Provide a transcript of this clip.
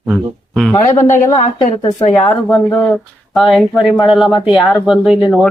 ಮಳೆ ಬಂದಾಗೆಲ್ಲ ಆಗ್ತಾ ಇರುತ್ತೆ ಸರ್. ಯಾರು ಬಂದು ಎನ್ಕ್ವೈರಿ ಮಾಡಲ್ಲ, ಮತ್ತೆ ಯಾರು ಬಂದು ಇಲ್ಲಿ.